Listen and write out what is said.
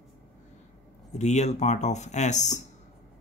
Real part of S.